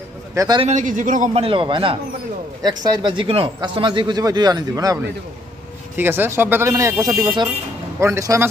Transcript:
Battery মানে কি যিকোনো কোম্পানী ল'ব পাৰে না? এক্সাইড বা যিকোনো কাষ্টমাৰ যি খুজিব সেইটোৱে আনি দিব না আপুনি? ঠিক আছে। চব বেটাৰী মানে 1 বছৰ 2 বছৰ ৱাৰেণ্টি, 6 মাহ।